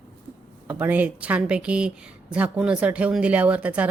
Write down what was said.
आपण हे छानपैकी झाकून असं ठेवून दिल्यावर त्याचा.